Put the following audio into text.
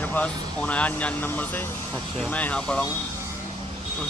मेरे पास फ़ोन आया अनजान नंबर से। अच्छा। कि मैं यहाँ पड़ा हूँ।